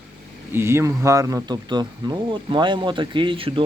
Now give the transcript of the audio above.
І їм гарно. Тобто, ну от маємо такий чудовий.